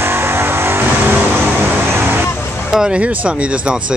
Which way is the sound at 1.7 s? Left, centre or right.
Right.